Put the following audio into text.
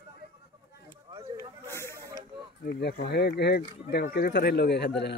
ଏ ଦେଖ, ହେ ଦେଖ, କେତେ ଥର ହେ ଲୋକ୍ ଏଖା ଦେଲେ ନା।